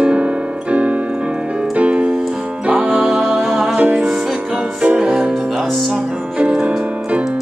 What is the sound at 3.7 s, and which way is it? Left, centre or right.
Music, right.